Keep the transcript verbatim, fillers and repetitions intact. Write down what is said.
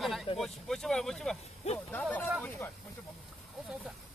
もう一枚もう一枚。